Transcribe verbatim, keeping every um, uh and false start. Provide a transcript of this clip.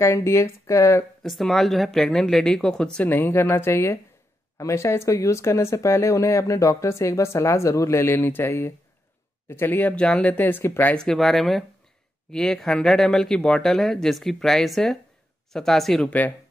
Kind D x का इस्तेमाल जो है प्रेग्नेंट लेडी को खुद से नहीं करना चाहिए। हमेशा इसको यूज़ करने से पहले उन्हें अपने डॉक्टर से एक बार सलाह ज़रूर ले लेनी चाहिए। तो चलिए अब जान लेते हैं इसकी प्राइस के बारे में। ये एक hundred M L की बॉटल है जिसकी प्राइस है सतासी रुपये।